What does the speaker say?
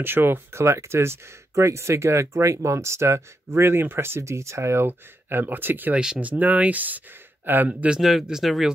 Mature collectors. Great figure, great monster, really impressive detail. Articulation's nice. There's no real